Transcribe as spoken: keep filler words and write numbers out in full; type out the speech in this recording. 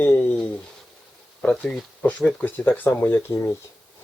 Працюють по швидкості так само, як і мій.